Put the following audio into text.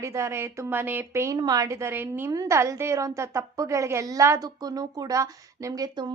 ಮಾಡಿದ್ದಾರೆ, ತುಂಬಾನೇ ಪೇನ್ ಮಾಡಿದ್ದಾರೆ. ನಿಮ್ದು ಅಲ್ಲದೆ ಇರೋಂಥ ತಪ್ಪುಗಳಿಗೆ ಎಲ್ಲದಕ್ಕೂ ಕೂಡ ನಿಮಗೆ ತುಂಬ.